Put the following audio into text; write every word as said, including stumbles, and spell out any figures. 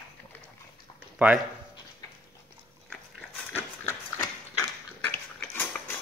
Phải.